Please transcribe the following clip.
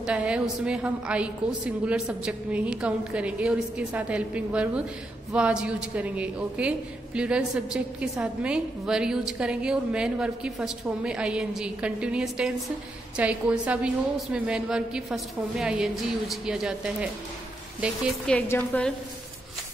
होता है उसमें हम आई को सिंगुलर सब्जेक्ट में ही काउंट करेंगे और इसके साथ helping verb was use करेंगे। Okay, plural subject के साथ में वर यूज करेंगे और मेन वर्ब की फर्स्ट फॉर्म में ING। Continuous tense चाहे कौन सा भी हो उसमें मेन वर्ब की फर्स्ट फॉर्म में आईएनजी यूज किया जाता है। देखिए इसके एग्जाम्पल।